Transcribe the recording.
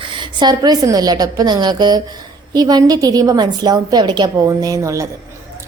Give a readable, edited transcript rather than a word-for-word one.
Surprise ഒന്നുമില്ല കേട്ടോ. ഇപ്പം നിങ്ങൾക്ക് ഈ വണ്ടി തിരിയുമ്പോൾ മനസ്സിലാവും ഇപ്പോൾ എവിടേക്കാണ് പോകുന്നതെന്നുള്ളത്.